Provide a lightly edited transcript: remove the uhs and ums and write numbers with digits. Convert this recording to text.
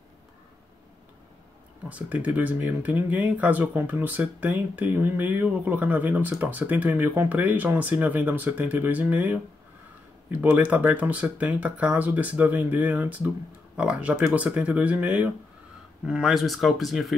Ó, 72,5 não tem ninguém. Caso eu compre no 71,5, vou colocar minha venda no 71,5 eu comprei, já lancei minha venda no 72,5. E boleta aberta no 70, caso decida vender antes do... Olha lá, já pegou 72,5. Mais um scalpzinho feito.